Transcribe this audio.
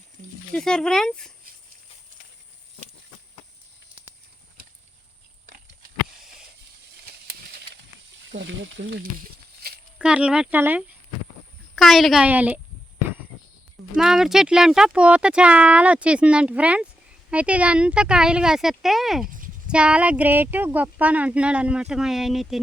చూసారు ఫ్రెండ్స్, కర్రలు పెట్టాలి, కాయలు కాయాలి. మామిడి చెట్లు అంట పూత చాలా వచ్చేసిందంట ఫ్రెండ్స్. అయితే ఇదంతా కాయలు కాసేస్తే చాలా గ్రేట్, గొప్ప అని అంటున్నాడు అనమాట మా ఆయన అయితే.